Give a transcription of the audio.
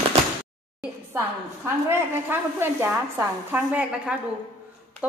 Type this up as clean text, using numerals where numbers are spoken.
สั่งครั้งแรกนะคะเพื่อนๆจ๋าสั่งครั้งแรกนะคะ ดู